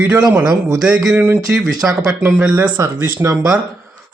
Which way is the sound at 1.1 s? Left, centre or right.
Right.